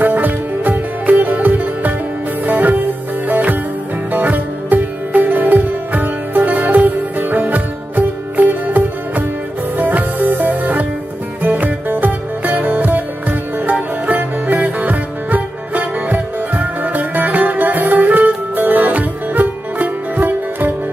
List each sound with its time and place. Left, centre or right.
0.0 s music: right
4.1 s sitar: right
9.8 s music: right